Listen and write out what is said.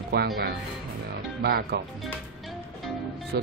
Quang vào ba cổng.